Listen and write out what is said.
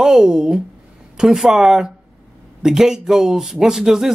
25, the gate goes, once it does this,